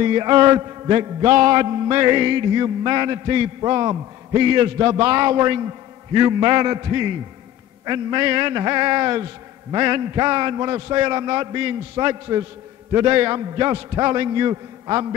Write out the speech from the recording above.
The earth that God made humanity from. He is devouring humanity. And man has, mankind, when I say it, I'm not being sexist today. I'm just telling you, I'm